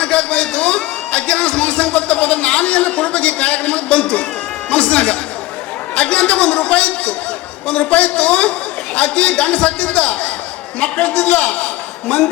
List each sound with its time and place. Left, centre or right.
0.0 s a man's voice: left